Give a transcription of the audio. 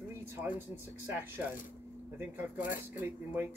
Three times in succession. I think I've got escalating weight.